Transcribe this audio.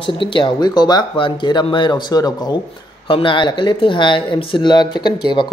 Xin kính chào quý cô bác và anh chị đam mê đồ xưa đồ cũ. Hôm nay là cái clip thứ hai em xin lên cho các anh chị và cô.